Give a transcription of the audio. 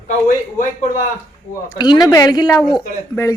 ಇನ್ನು ಬೆಳಗಿಲ್ಲ ಅವು. ಬೆಳಗ್ಗೆ.